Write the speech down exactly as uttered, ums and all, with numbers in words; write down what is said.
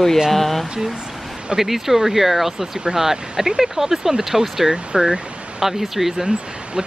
Oh yeah. Okay, these two over here are also super hot. I think they call this one the toaster for obvious reasons. Look.